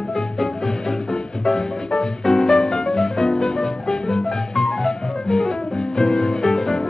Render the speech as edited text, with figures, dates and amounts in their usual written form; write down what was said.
(no speech)